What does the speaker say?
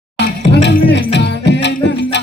நன்னே நானே நன்னா.